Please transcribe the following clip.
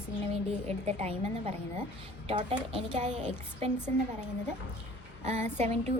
വേണ്ടി എടുത്ത ടൈമെന്ന് പറയുന്നത്. ടോട്ടൽ എനിക്കായ എക്സ്പെൻസ് എന്ന് പറയുന്നത് 7 to